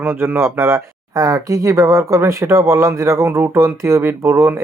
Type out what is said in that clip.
জন্য আপনারা কি কি ব্যবহার করবেন সেটাও বললাম, যেরকম রুটন, থিওভিট, বোরন।